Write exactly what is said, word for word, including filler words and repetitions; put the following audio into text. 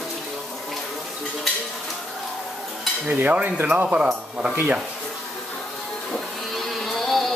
Me llegaron entrenados para Barranquilla. No.